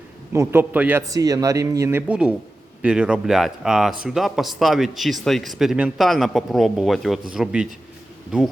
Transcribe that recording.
Ну, тобто я ці на ремні не буду переробляти, а сюди поставити чисто експериментально попробувати, от зробити.